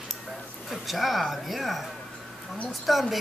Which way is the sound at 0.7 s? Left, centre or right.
Centre.